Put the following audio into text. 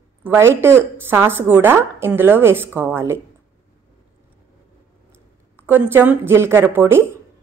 White sauce కూడా ఇందులో వేసుకోవాలి. కొంచెం జీలకర్ర పొడి.